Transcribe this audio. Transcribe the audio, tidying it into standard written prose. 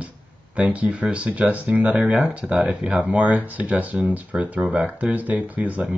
Thank you for suggesting that I react to that. If you have more suggestions for Throwback Thursday, please let me